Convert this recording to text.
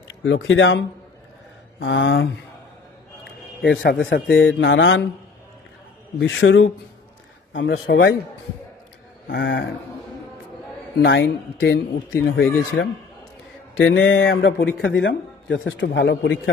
লক্ষ্মীরাম, এর সাথে সাথে নারায়ণ, বিশ্বরূপ, আমরা সবাই 9, 10 উত্তীর্ণ হয়ে গেছিলাম। 10-এ আমরা পরীক্ষা দিলাম, যথেষ্ট ভালো পরীক্ষা।